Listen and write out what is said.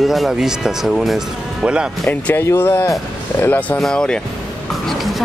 Ayuda a la vista, según esto. Abuela, ¿en qué ayuda la zanahoria?